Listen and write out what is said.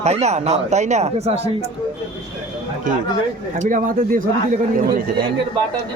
তাই না? নাম তাই না? কি কেমন হয়েছে দেখেন?